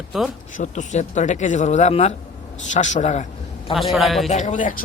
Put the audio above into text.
70 70 76, এটা কেজি পড়বে আপনার 700 টাকা। 700 টাকা কেজি। দেখাবো 100।